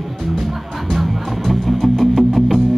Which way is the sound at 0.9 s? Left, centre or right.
Centre.